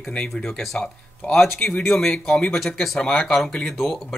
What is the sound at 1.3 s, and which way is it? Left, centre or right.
Speech, centre.